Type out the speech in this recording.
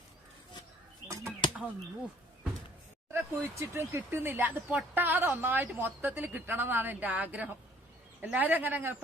എത്ര കുഴിച്ചിട്ടും കിട്ടുന്നില്ല. അത് പൊട്ടാതെ ഒന്നായിട്ട് മൊത്തത്തിൽ കിട്ടണം എന്നാണ് എന്റെ ആഗ്രഹം. എല്ലാരും അങ്ങനെ.